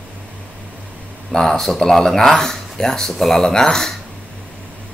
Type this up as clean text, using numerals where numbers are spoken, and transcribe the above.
Nah, setelah lengah ya, setelah lengah.